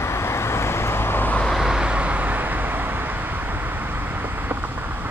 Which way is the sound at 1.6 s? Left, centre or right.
Centre.